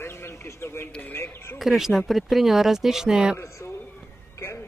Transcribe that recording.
Кришна предпринял различные